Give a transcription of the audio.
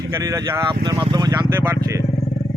শিকারীরা যারা আপনার মাধ্যমে জানতে পারছে।